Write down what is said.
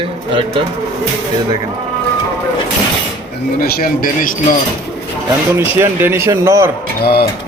আরেকটা, এই যে দেখেন। ইন্দোনেশিয়ান ডেনিশ নর। ইন্দোনেশিয়ান ডেনিশের নর। হ্যাঁ।